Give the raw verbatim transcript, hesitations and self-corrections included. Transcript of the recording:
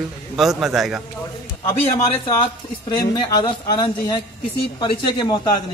बहुत मजा आएगा। अभी हमारे साथ इस फ्रेम में आदर्श आनंद जी हैं, किसी परिचय के मोहताज नहीं।